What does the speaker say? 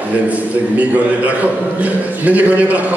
Więc mi go nie brakowało. Mnie go nie brakowało.